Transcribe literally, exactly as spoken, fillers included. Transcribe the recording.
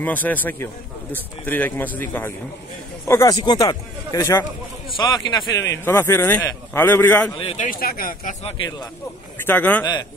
Mansa é essa aqui, ó. Dos três aqui, mansa de carro aqui. Ô, Cássio, contato. Quer deixar? Só aqui na feira mesmo. Só na feira, né? É. Valeu, obrigado. Valeu, tem o Instagram, Cássio Vaqueiro lá. Instagram? É.